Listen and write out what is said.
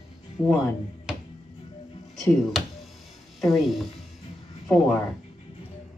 1, 2, 3, 4.